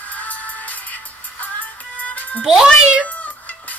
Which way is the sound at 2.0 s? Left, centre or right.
Left.